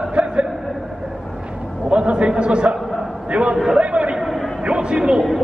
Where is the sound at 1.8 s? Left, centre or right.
Right.